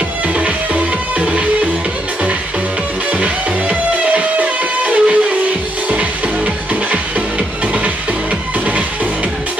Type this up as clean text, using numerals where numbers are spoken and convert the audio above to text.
(no speech)